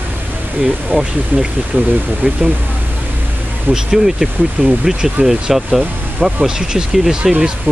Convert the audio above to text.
И още нещо искам да ви попитам. Костюмите, които обличате децата, това класически ли са или?